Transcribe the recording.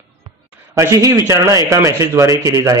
अशी ही विचारणा एका मेसेजद्वारे केली आहे.